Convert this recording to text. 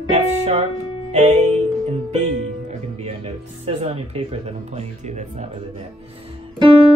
F sharp, A, and B are going to be our notes. It says on your paper that I'm pointing to, that's not really there.